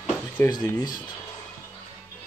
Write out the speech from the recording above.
This guy's the east.